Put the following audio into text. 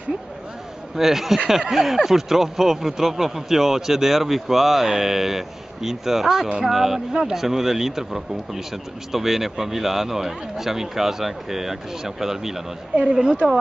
Purtroppo proprio c'è derby qua e Inter, Ah, cavoli, vabbè. Sono uno dell'Inter, però comunque sto bene qua a Milano e siamo in casa anche se siamo qua dal Milan oggi. Eri venuto